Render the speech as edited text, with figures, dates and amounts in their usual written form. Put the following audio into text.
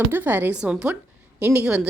To Faris home food. இன்றைக்கி வந்து